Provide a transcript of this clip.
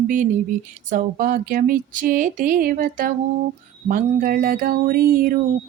సౌభాగ్యమిచ్చే దేవతవు Mangala Gauri Roopa.